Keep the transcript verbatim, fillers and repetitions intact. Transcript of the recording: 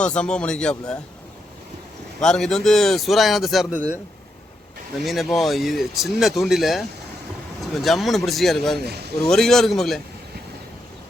சம்பவம் பண்ணிருக்காப்புல பாருங்க. இது வந்து சூறாயனத்தை சேர்ந்தது. இந்த மீன் இப்போ இது சின்ன தூண்டில சும்மா ஜம்முன்னு பிடிச்சிருக்காரு பாருங்க. ஒரு ஒரு கிலோ இருக்கு மக்களே.